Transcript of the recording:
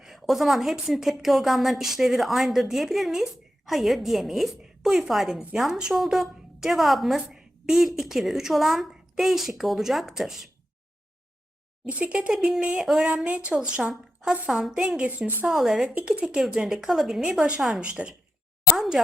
O zaman hepsinin tepki organlarının işlevleri aynıdır diyebilir miyiz? Hayır diyemeyiz. Bu ifademiz yanlış oldu. Cevabımız 1, 2 ve 3 olan D şıkkı olacaktır. Bisiklete binmeyi öğrenmeye çalışan Hasan dengesini sağlayarak iki teker üzerinde kalabilmeyi başarmıştır. Ancak